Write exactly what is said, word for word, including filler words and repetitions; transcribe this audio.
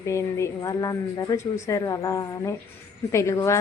అయిపోయింది. వాళ్ళందరూ చూశారు అలానే. తెలుగు.